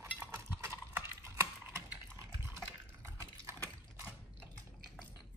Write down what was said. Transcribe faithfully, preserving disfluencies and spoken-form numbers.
(no speech)